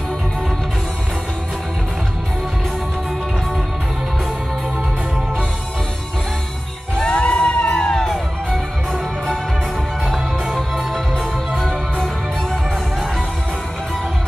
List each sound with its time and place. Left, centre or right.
7.0 s music: left
10.0 s music: centre
11.5 s music: centre